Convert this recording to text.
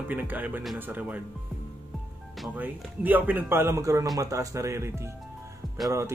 Pinagkaiba nila sa reward. Okay? Hindi ako pinagpala magkaroon ng mataas na rarity. Pero